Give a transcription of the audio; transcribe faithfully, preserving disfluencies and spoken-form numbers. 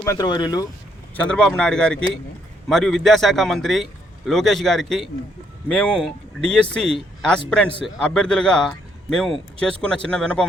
ముఖ్యమంత్రి వర్యులు చంద్రబాబు నాయుడు గారికి మరియు విద్యాశాఖ మంత్రి లోకేష్ గారికి మేము డిఎస్సి ఆస్పిరెంట్స్ అభ్యర్థులుగా మేము చేసుకున్న చిన్న విన్నపం.